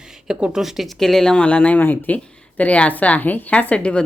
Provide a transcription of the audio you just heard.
हे कुठून स्टिच केलेलं मला नाही माहिती. तर हे असं आहे. ह्या सड्डीबद्दल.